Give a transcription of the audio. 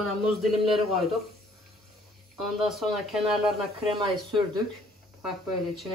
Muz dilimleri koyduk. Ondan sonra kenarlarına kremayı sürdük. Bak böyle içine.